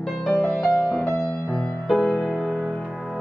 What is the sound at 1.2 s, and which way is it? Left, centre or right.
Music, centre.